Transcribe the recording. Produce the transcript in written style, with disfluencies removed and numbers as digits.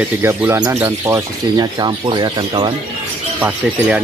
3 bulanan dan posisinya campur ya kan kawan. Pasti pilihan.